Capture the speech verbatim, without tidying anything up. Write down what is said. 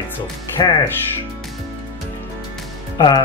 Of cash. Uh,